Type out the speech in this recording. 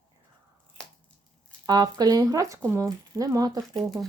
А в Калінінградському нема такого.